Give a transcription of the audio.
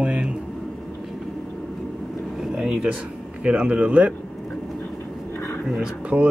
In. And then you just get it under the lip. And just pull